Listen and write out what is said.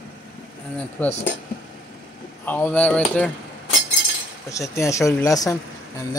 And then plus all that right there, which I think I showed you last time. And